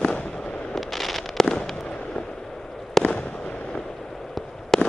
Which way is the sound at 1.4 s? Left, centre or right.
Left.